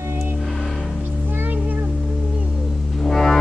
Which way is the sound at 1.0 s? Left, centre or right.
Right.